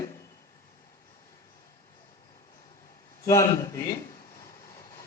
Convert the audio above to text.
54টি।